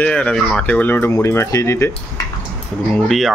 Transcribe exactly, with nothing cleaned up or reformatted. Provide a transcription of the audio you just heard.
আর আমি মাকে বললাম একটু মুড়ি মাখিয়ে দিতে, মুড়ি।